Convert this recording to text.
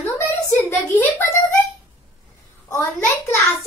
मेरी जिंदगी ही बदल गई। Online class.